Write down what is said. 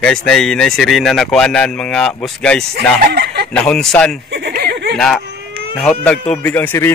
Guys, nay sirena na kuanan mga boss guys, na nahunsan na nahotdag tubig ang sirena.